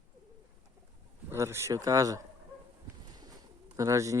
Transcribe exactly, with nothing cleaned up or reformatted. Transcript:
Zaraz się okaże. Na razie.